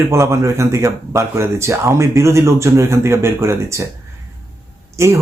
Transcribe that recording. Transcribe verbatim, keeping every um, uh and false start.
পোলাপানের ওইখান থেকে বার করে দিচ্ছে, আওয়ামী বিরোধী লোকজনের ওইখান থেকে বের করে দিচ্ছে। এই।